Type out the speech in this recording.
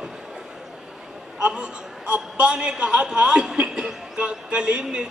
अब अब्बा ने कहा था कलीम।